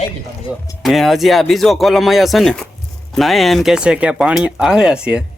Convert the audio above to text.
ને હજી આ બીજો કોલમ આવ્યો છે ને, ના એમ કે છે કે પાણી આવે છે.